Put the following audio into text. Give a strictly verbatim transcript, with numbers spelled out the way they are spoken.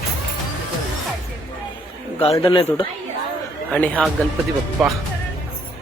Garden आहे थोडं आणि हा गणपती बाप्पा.